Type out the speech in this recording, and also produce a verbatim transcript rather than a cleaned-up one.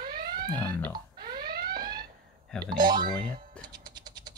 Oh no. Haven't evolved yet.